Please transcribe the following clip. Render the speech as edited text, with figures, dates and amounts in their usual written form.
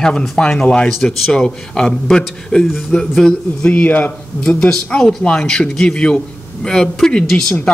Haven't finalized it, so but this outline should give you a pretty decent